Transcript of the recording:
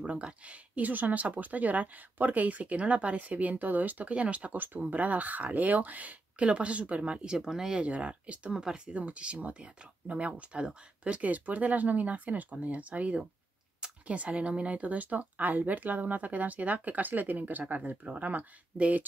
Broncas. Y Susana se ha puesto a llorar porque dice que no le parece bien todo esto, que ella no está acostumbrada al jaleo, que lo pasa súper mal y se pone ella a llorar. Esto me ha parecido muchísimo teatro, no me ha gustado. Pero es que después de las nominaciones, cuando ya han sabido quién sale nominado y todo esto, a Albert le ha dado un ataque de ansiedad que casi le tienen que sacar del programa. De hecho,